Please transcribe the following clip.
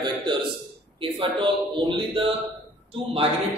Vectors, if at all only the two magnetic